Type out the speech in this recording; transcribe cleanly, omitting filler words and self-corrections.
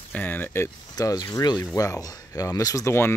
And it does really well. This was the one